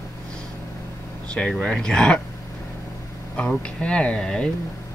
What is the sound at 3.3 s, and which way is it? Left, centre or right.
Speech, centre.